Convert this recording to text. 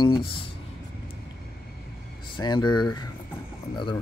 Sander, another